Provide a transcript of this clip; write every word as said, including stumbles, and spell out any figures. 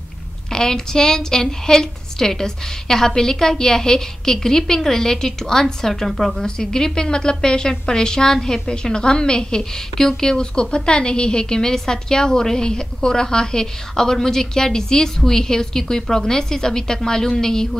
And change in health status। यहाँ पे लिखा गया है कि grieving related to uncertain prognosis। Grieving मतलब पेशेंट परेशान है, पेशेंट गम में है, क्योंकि उसको पता नहीं है कि मेरे साथ क्या हो रही है हो रहा है और मुझे क्या डिजीज़ हुई है, उसकी कोई प्रोग्नोसिस अभी तक मालूम नहीं हुई।